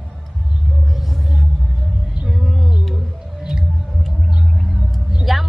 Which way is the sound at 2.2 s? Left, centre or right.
Centre.